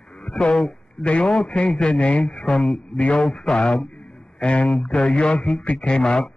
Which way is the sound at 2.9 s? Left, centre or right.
Left.